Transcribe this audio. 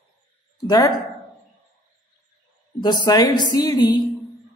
That the side CD